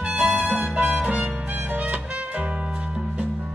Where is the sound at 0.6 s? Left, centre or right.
Centre.